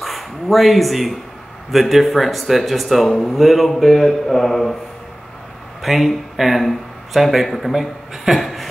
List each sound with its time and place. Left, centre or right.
0.0 s speech: centre
5.8 s speech: centre